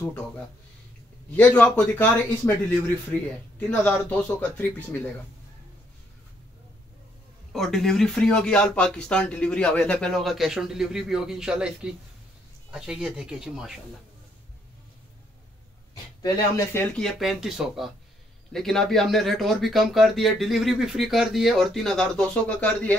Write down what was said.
Suit होगा। ये जो आपको दिखा रहे हैं इसमें डिलीवरी फ्री है, 3200 का 3 पीस मिलेगा और डिलीवरी फ्री होगी, आल पाकिस्तान डिलीवरी अवेलेबल होगा, cash on delivery भी होगी इंशाल्लाह इसकी। अच्छा ये देखिए जी माशाल्लाह, पहले हमने सेल की है 3500 का, लेकिन अभी हमने रेट और भी कम कर दिए, डिलीवरी भी फ्री कर दी है और 3200 का कर दिए।